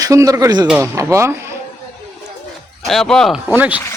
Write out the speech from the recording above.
সুন্দর করেছে তো আপা। এই আপা অনেক।